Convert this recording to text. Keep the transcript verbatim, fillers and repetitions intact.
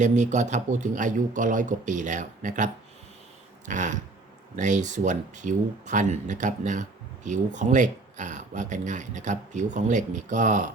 ล่มนี้ก็ถ้าพูดถึงอายุก็ร้อยกว่าปีแล้วนะครับ ในส่วนผิวพรรณนะครับนะผิวของเหล็กว่ากันง่ายนะครับผิวของเหล็กนี่ก็